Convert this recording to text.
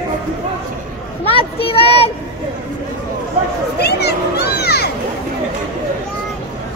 Come on, Steven! Steven, come on!